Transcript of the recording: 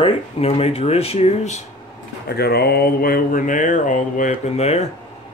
Great, no major issues. I got all the way over in there, all the way up in there.